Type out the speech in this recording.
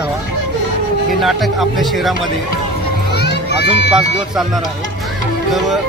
हे नाटक आपल्या शहरामध्ये अजून 5 दिवस चालणार आहे. तर.